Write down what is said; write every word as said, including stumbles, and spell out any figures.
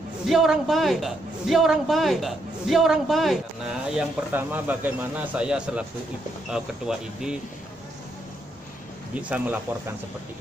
Dia orang baik, dia orang baik, dia orang baik. Nah, yang pertama bagaimana saya selaku uh, ketua I D bisa melaporkan seperti